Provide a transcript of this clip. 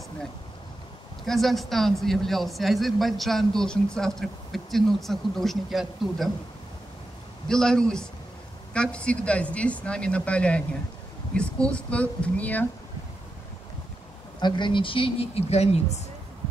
Казахстан заявлялся, Азербайджан должен завтра подтянуться, художники оттуда. Беларусь, как всегда, здесь с нами на поляне. Искусство вне ограничений и границ.